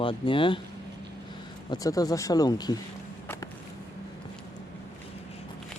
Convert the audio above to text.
Ładnie. A co to za szalunki?